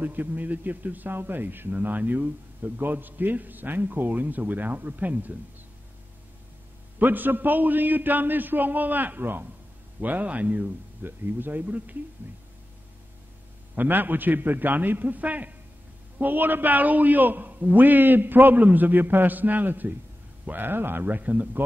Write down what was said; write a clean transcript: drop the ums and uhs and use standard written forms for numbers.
Had given me the gift of salvation, and I knew that God's gifts and callings are without repentance. But supposing you'd done this wrong or that wrong? Well, I knew that he was able to keep me. And that which he'd begun, he'd perfect. Well, what about all your weird problems of your personality? Well, I reckon that God